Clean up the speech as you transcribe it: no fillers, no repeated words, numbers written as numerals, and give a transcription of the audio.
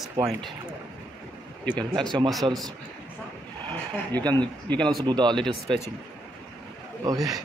Point. You can relax your muscles. You can also do the little stretching. Okay.